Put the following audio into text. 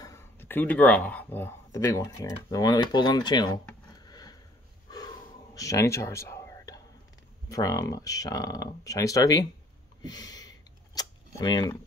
The coup de grace, the big one here. The one that we pulled on the channel. Shiny Charizard from Shiny Star V. I mean,